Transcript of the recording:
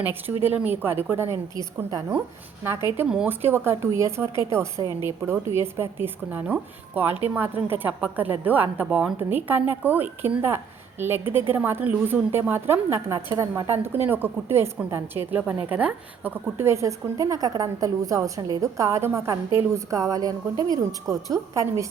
Next వీడియోలో మీకు అది కూడా నేను తీసుకుంటాను. నాకైతే మోస్ట్లీ ఒక 2 ఇయర్స్ వరకు అయితే వస్తాయండి. ఎప్పుడో 2 ఇయర్స్ బ్యాక్ తీసుకున్నాను. క్వాలిటీ మాత్రం ఇంకా చెప్పక్కర్లేదు, అంత బాగుంటుంది. కానీ నాకు కింద లెగ్ దగ్గర మాత్రం లూజ్ ఉంటే మాత్రం నాకు నచ్చదనమాట. అందుకు నేను ఒక కుట్టు వేసుకుంటాను, చేతిలో పనే కదా, ఒక కుట్టు వేసేసుకుంటే నాకు అక్కడ అంత లూజ్ అవసరం లేదు. కాదు మాకు అంతే లూజ్ కావాలి అనుకుంటే మీరు ఉంచుకోవచ్చు. కానీ.